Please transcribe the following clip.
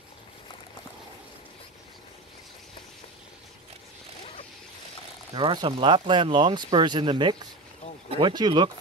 There are some Lapland longspurs in the mix. Oh, what you look